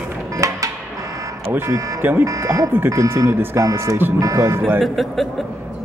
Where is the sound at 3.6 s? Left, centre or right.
Right.